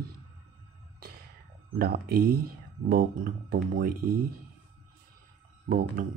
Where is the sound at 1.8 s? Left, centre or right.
Right.